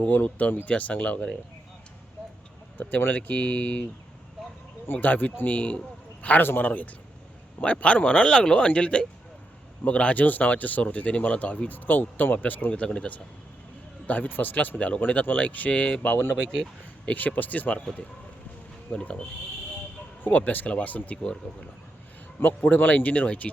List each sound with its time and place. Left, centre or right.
0.0 s speech: left
3.2 s speech: left
4.9 s a man's voice: left
12.7 s speech: left
14.1 s speech: left
18.9 s speech: left
20.2 s speech: left
22.4 s speech: left